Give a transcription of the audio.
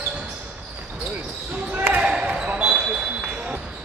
12.